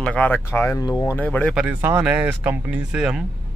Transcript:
लगा रखा है इन लोगों ने, बड़े परेशान हैं इस कंपनी से हम।